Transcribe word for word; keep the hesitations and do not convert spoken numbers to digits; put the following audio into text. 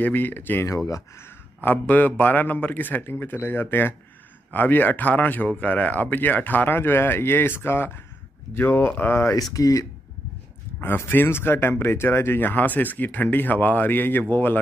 ये भी चेंज होगा। अब बारह नंबर की सेटिंग पे चले जाते हैं। अब ये अठारह शो कर रहा है। अब ये अठारह जो है ये इसका जो आ, इसकी फिन्स का टेम्परेचर है, जो यहाँ से इसकी ठंडी हवा आ रही है, ये वो वाला।